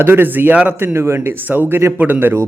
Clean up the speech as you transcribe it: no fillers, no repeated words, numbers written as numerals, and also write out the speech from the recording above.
അതൊരു സിയാറത്തിനു വേണ്ടി സൗകര്യപ്പെടുന്ന.